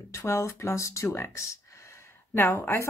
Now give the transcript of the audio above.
12 plus 2x. Now, I